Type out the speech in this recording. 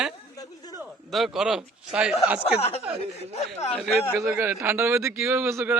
দাও করো তাই আজকে রেত গোসল করে, ঠান্ডার মধ্যে কিভাবে গোসল করে।